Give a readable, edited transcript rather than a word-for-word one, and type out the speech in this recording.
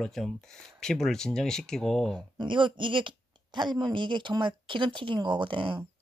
좀 피부를 진정시키고. 이게 사실 보면 이게 정말 기름 튀긴 거거든.